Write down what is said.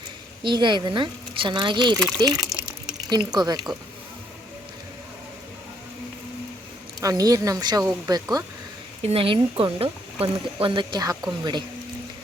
ಈಗ ಇದನ್ನು ಚೆನ್ನಾಗಿ ಈ ರೀತಿ ಹಿಂಡ್ಕೋಬೇಕು. ಆ ನೀರಿನ ಅಂಶ ಹೋಗಬೇಕು. ಇದನ್ನ ಹಿಂಡ್ಕೊಂಡು ಒಂದಕ್ಕೆ ಹಾಕ್ಕೊಂಬಿಡಿ.